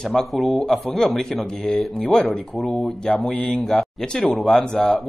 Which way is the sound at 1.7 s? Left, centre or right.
Left.